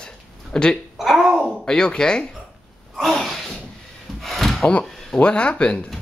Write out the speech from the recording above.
Ow! Are you okay? Oh. Oh my, what happened?